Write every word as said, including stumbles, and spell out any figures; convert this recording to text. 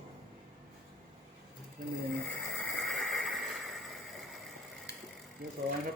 เบอร์หนึ่ง เบอร์สองครับ